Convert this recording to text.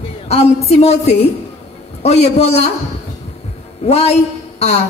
Timothy Oyebola, why are